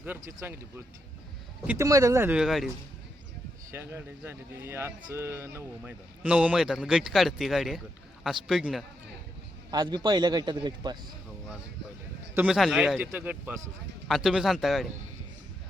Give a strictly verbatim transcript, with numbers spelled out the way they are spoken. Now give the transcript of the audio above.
घरची चांगली पळती. किती मैदान झालं या गाडी? ह्या गाड्या झाली ते आजचं नववं मैदान. नवं मैदान. गट काढते गाडी गट. आज स्पीडनं. आज बी पहिल्या गटात गट पास. हो, आज पहिल्या. तुम्ही सांगली गाडी? तिथं गट पासच. आणि तुम्ही सांगता गाडी.